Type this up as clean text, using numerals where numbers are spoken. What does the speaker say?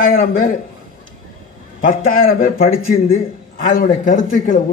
10,000 பேர் படிச்சிருந்து அதனுடைய கருத்துக்களை.